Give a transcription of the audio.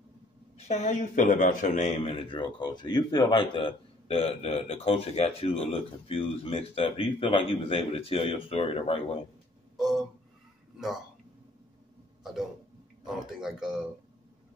So how you feel about your name in the drill culture? You feel like the culture got you a little confused, mixed up? Do you feel like you was able to tell your story the right way? No, I don't. I don't think like.